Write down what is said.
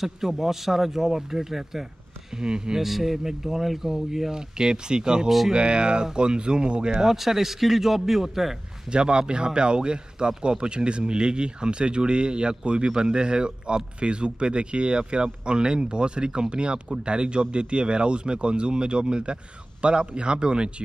सकते हो, बहुत सारा जॉब अपडेट रहता है। जैसे मैकडोनल्ड का हो गया, KFC का हो गया, कंज्यूम हो गया, बहुत सारे स्किल जॉब भी होता है। जब आप यहाँ पे आओगे तो आपको अपॉर्चुनिटीज़ मिलेगी। हमसे जुड़िए या कोई भी बंदे है, आप फेसबुक पे देखिए या फिर आप ऑनलाइन, बहुत सारी कंपनियाँ आपको डायरेक्ट जॉब देती है, वेयर हाउस में, कंज्यूम में जॉब मिलता है, पर आप यहाँ पे होने चाहिए।